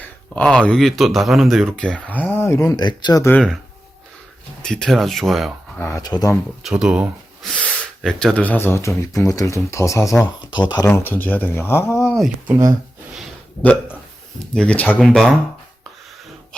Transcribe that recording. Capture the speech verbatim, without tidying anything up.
아, 여기 또 나가는데 이렇게 아, 이런 액자들 디테일 아주 좋아요. 아, 저도 한번 저도 액자들 사서 좀 이쁜 것들 좀 더 사서 더 달아놓던지 해야 되네요. 아, 이쁘네. 네, 여기 작은 방.